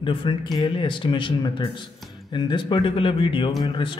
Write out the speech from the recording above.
Different KLA estimation methods. In this particular video, we will